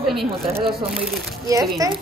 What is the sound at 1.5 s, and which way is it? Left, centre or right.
Speech, centre.